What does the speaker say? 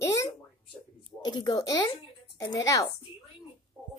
In, it could go in and then out.